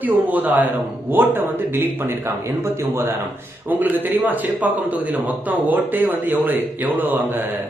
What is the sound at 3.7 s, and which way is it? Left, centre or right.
A man's voice, right.